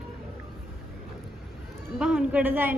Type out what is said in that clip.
भाऊंकडे जाय.